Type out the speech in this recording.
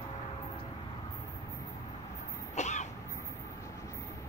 (no speech)